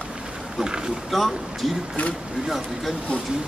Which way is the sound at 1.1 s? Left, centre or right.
Centre.